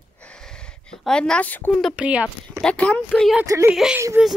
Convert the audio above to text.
Една секунда, приятели. Така, приятели, ей, бе.